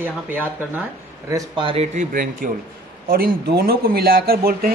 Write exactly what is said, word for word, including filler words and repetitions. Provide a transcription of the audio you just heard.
यहाँ पे याद करना है रेस्पिरेटरी ब्रोंकियोल, और इन दोनों को मिलाकर बोलते हैं।